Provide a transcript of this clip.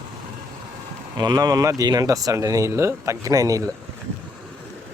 మొన్న మొన్న దీనంటే వస్తాండి నీళ్ళు, తగ్గినాయి నీళ్ళు.